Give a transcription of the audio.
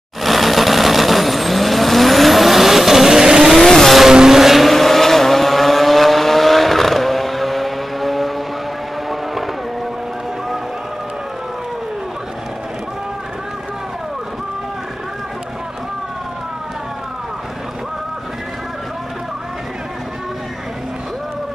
(no speech)